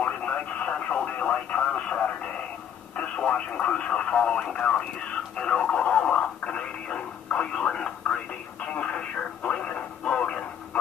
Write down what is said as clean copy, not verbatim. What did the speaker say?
Midnight Central Daylight Time Saturday. This watch includes the following counties in Oklahoma: Canadian, Cleveland, Grady, Kingfisher, Lincoln, Logan,